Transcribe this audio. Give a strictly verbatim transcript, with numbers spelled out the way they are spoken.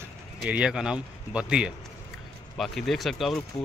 Area का नाम बद्दी है। बाकी देख सकते हो आप लोग।